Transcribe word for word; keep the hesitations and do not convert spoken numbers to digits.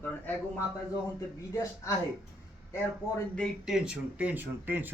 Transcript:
কারণ এগো মাথায় যখন তে বিদেশ আহে, এরপরে দেই tension tension tension.